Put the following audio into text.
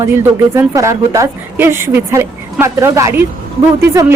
मधील दोघे जण फरार होताच यशस्वी झाले. मात्र गाडी भोवती जमले.